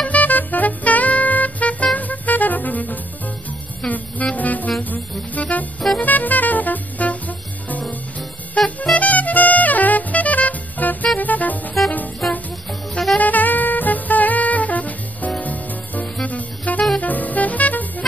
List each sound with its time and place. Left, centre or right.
0.0 s music: left
12.2 s music: centre
13.2 s music: left